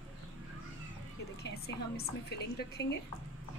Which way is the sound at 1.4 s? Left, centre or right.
Left.